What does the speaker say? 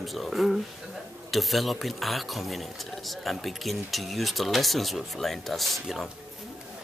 Of developing our communities and begin to use the lessons we've learned as, you know,